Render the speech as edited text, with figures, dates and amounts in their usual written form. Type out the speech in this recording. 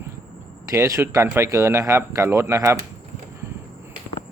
Test ชุดกันไฟเกินนะครับกับรถนะครับ